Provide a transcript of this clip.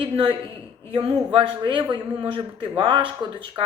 Йому важливо, йому може бути важко дочекатися.